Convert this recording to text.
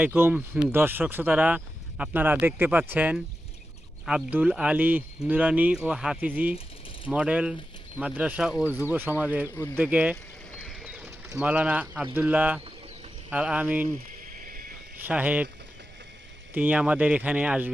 আলাইকুম দর্শক শ্রোতারা, আপনারা দেখতে পাচ্ছেন আব্দুল আলী নুরানি ও হাফিজি মডেল মাদ্রাসা ও যুব সমাজের উদ্যোগে মাওলানা আবদুল্লাহ আল আমিন সাহেব তিনি আমাদের এখানে আসবেন।